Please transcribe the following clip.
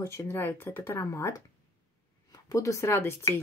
Очень нравится этот аромат. Буду с радостью.